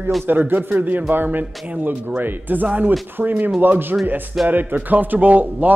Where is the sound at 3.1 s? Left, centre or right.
Right.